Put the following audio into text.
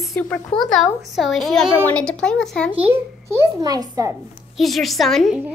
Super cool though, so if you ever wanted to play with him. He's my son. He's your son?